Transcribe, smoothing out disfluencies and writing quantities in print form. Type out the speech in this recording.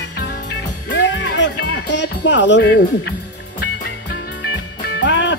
Yeah, if I had followed my